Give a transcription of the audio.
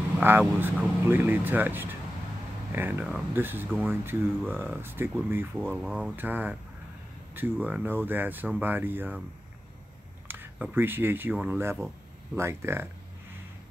I was completely touched, and this is going to stick with me for a long time to know that somebody appreciates you on a level like that.